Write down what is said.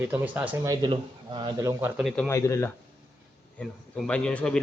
Dito may taas mga idol, oh. Dalawang kwarto nito mga idol nila. Ayan, oh. Itong banyo sa kabila.